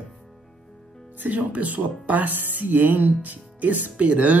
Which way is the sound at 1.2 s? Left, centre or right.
Right.